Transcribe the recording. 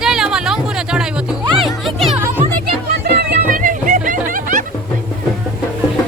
આમાં લંગુને ચડાવ્યો હતી.